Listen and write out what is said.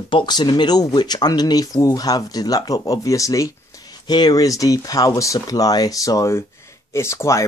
Box in the middle, which underneath will have the laptop obviously. Here is the power supply, so it's quite